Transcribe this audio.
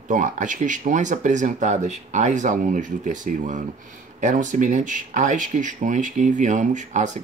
Então, ó, as questões apresentadas às alunas do terceiro ano eram semelhantes às questões que enviamos à